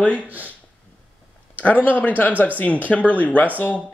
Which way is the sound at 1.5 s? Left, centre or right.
Left.